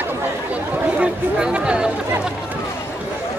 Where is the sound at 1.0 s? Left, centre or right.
Centre.